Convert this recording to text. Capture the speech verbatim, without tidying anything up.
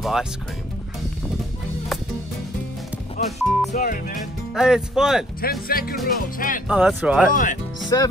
Ice cream. Oh, sorry, man. Hey, it's fine. ten second rule, ten. Oh, that's right. Nine, seven.